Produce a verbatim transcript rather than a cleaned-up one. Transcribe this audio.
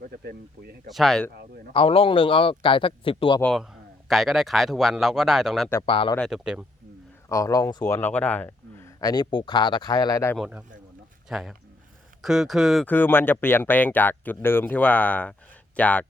ก็จะเป็นปุ๋ยให้กับ ใช่ มะพร้าวด้วยเนาะ เอาร่องหนึ่งเอาไก่สักสิบตัวพอ อ่า ไก่ก็ได้ขายทุกวันเราก็ได้ตรงนั้น แต่ปลาเราได้เต็ม อืม ๆอ๋อร่องสวนเราก็ได้ อืม อันนี้ปลูกข่าตะไคร้อะไรได้หมดครับ ได้หมดเนาะ ใช่ครับ อืม คือคือคือมันจะเปลี่ยนแปลงจากจุดเดิมที่ว่าจาก